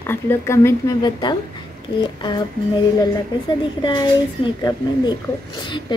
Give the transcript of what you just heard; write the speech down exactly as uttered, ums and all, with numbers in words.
आप लोग कमेंट में बताओ कि आप मेरे लल्ला कैसा दिख रहा है इस मेकअप में। देखो।